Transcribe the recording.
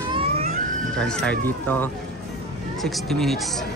Entrance tayo dito. 60 minutes.